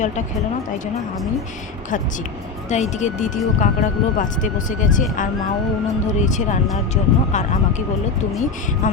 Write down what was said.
জলটা খেলো না, তাই জন্য আমি খাচ্ছি। তাই এদিকে দিদিও কাঁকড়াগুলো বাছতে বসে গেছে, আর মাও উনুন ধরেছে রান্নার জন্য। আর আমাকে বললো তুমি।